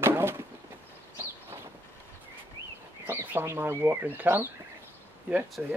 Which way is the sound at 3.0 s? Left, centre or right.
Right.